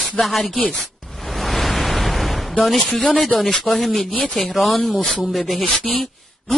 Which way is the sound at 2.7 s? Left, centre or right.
Centre.